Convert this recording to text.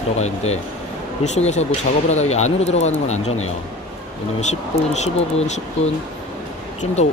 들어가 있는데 물속에서 뭐 작업을 하다 이게 안으로 들어가는 건 안전해요. 왜냐면 10분, 15분, 10분 좀 더.